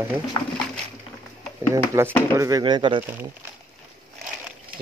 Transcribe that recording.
आहे. प्लास्टिकवर वेगळे करत आहे.